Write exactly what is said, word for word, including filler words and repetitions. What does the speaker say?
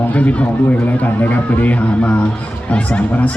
เพชรพินทองด้วยกันแล้วกันนะครับก็ได้หามาอ่าสามคณะ。